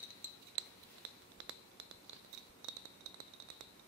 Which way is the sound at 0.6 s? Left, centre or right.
Right.